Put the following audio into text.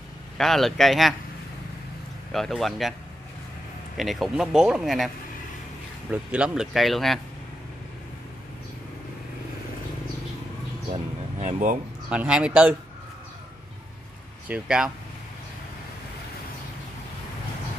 Khá là lực cây ha. Rồi tôi hoành cho. Cây này khủng nó bố lắm nha anh em. Lực dữ lắm, lực cây luôn ha. Hoành 24. Hoành 24. Chiều cao.